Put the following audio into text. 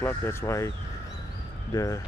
That's why the